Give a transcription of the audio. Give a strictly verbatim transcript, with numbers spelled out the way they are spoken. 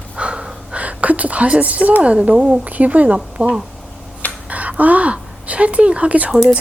그쵸, 다시 씻어야 돼. 너무 기분이 나빠. 아! 쉐딩 하기 전에.